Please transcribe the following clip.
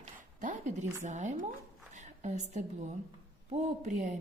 Та відрізаємо стебло по прямій.